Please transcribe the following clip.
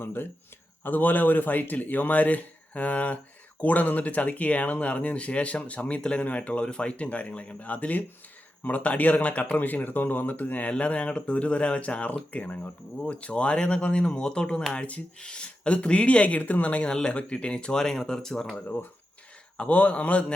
ഉണ്ട്. അതുപോലെ ഒരു ഫൈറ്റിൽ യുവമാർ കൂടെ നിന്നിട്ട് ചതിക്കുകയാണെന്ന് അറിഞ്ഞതിന് ശേഷം ഷമ്മി തിലകനുമായിട്ടുള്ള ഒരു ഫൈറ്റും കാര്യങ്ങളൊക്കെ ഉണ്ട്. അതിൽ നമ്മുടെ തടിയിറക്കണ കട്ടർ മെഷീൻ എടുത്തുകൊണ്ട് വന്നിട്ട് എല്ലാവരും അങ്ങോട്ട് തുരു തുരാ വെച്ച് അറുക്കുകയാണ് അങ്ങോട്ട്. ഓ, ചോരയെന്നൊക്കെ പറഞ്ഞ് ഇങ്ങനെ മുഖത്തോട്ട് വന്ന് അടിച്ച് അത് 3D ആക്കി എടുത്തിരുന്നുണ്ടെങ്കിൽ നല്ല എഫക്റ്റ് കിട്ടിയേനെ, ചോര ഇങ്ങനെ തെറിച്ച് പറഞ്ഞതൊക്കെ. ഓ, അപ്പോൾ നമ്മൾ.